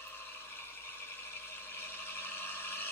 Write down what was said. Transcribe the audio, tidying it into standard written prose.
(no speech)